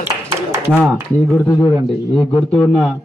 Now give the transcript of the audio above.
ఈ గుర్తు చూడండి, ఈ గుర్తు ఉన్న.